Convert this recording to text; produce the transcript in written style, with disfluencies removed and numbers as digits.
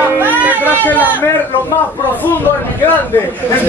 Tendrás que lamer lo más profundo de mi grande.